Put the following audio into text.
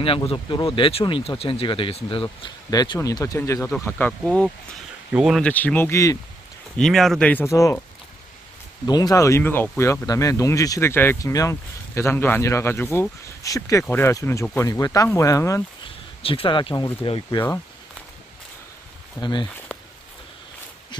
양양고속도로 내촌 인터체인지가 되겠습니다. 그래서 내촌 인터체인지에서도 가깝고, 요거는 이제 지목이 임야로 돼 있어서 농사 의무가 없고요. 그 다음에 농지 취득자격증명 대상도 아니라 가지고 쉽게 거래할 수 있는 조건이고요. 땅 모양은 직사각형으로 되어 있고요. 그 다음에.